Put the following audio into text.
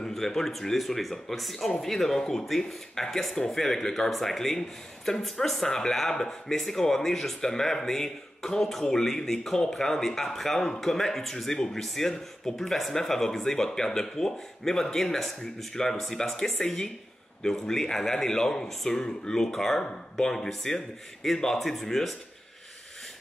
Ne voudrais pas l'utiliser sur les autres. Donc, si on revient de mon côté à qu'est-ce qu'on fait avec le carb cycling, c'est un petit peu semblable, mais c'est qu'on va venir justement venir contrôler, venir comprendre et apprendre comment utiliser vos glucides pour plus facilement favoriser votre perte de poids, mais votre gain de masse musculaire aussi. Parce qu'essayer de rouler à l'année longue sur low carb, bas en glucides, et de bâtir du muscle,